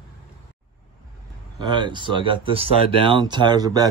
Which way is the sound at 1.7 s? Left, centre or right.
Centre.